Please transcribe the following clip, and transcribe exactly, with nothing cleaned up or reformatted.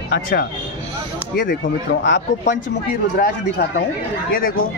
अच्छा, ये देखो मित्रों, आपको पंचमुखी रुद्राक्ष दिखाता हूँ। ये देखो।